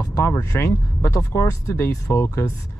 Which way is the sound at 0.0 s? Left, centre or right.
Left.